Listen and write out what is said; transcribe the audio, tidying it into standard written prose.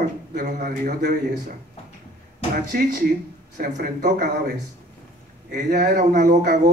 De los ladridos de belleza. La Chichi se enfrentó cada vez. Ella era una loca.